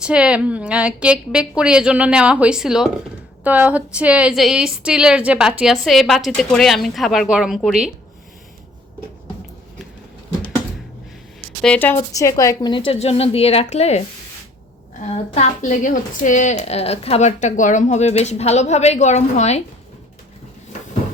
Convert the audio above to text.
Cake bake করি এজন্য নেওয়া হয়েছিল। তো হচ্ছে এই যে এই স্টিলের যে বাটি আছে, এই বাটিতে করে আমি খাবার গরম করি। তো এটা হচ্ছে কয়েক মিনিটের জন্য দিয়ে রাখলে তাপ লেগে হচ্ছে খাবারটা গরম হবে, বেশ ভালোভাবেই গরম হয়।